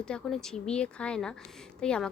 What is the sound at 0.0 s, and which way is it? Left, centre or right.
Speech, centre.